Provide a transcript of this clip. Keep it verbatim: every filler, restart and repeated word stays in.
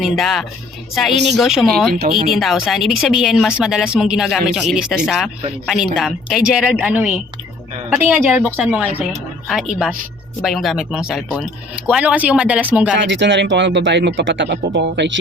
Paninda. Sa inegosyo mo, eighteen thousand. eighteen thousand. Ibig sabihin, mas madalas mong ginagamit yung ilista sa paninda. Kay Gerald, ano eh. Pati nga, Gerald, buksan mo nga yung sa'yo. Ah, iba. Iba yung gamit mong cellphone. Kung ano kasi yung madalas mong gamit Saka dito na rin po ako nagbabayad, magpapatap up po po ako kay.